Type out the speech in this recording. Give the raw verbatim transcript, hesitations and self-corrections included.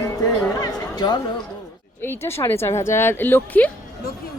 চলো। এইটা সাড়ে চার হাজার। আর লক্ষ্মী? লক্ষ্মী।